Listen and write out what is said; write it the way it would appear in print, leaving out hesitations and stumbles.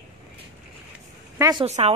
Mã số 6.